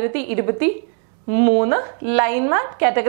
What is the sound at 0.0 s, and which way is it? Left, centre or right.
A woman's voice, centre.